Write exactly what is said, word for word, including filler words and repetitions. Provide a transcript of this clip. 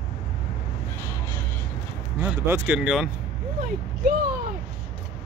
Yeah, the boat's getting going. Oh my gosh!